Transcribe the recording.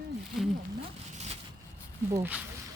뭐.